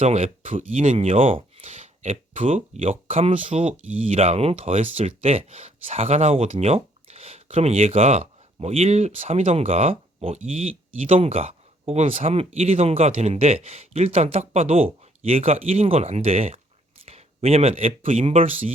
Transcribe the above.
F2는요. F 역함수 2랑 더했을 때 4가 나오거든요. 그러면 얘가 뭐 1, 3이던가 뭐 2, 2던가 혹은 3, 1이던가 되는데 일단 딱 봐도 얘가 1인 건 안 돼. 왜냐면 F inverse.